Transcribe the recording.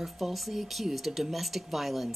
Falsely accused of domestic violence.